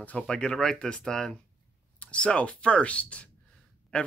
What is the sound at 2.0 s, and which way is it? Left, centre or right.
Speech, left.